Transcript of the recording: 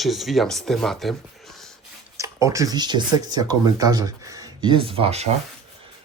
Się zwijam z tematem. Oczywiście sekcja komentarzy jest wasza.